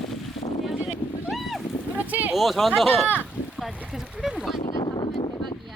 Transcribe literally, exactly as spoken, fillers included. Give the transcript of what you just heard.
그렇지. 오, 잘한다. 가자. 계속 풀리는 거야. 네가 잡으면 대박이야.